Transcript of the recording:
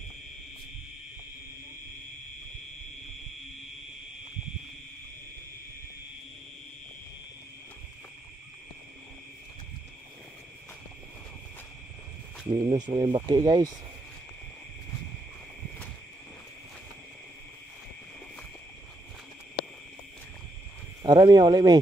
Minus mga baki, guys. Ara mi, uli mi.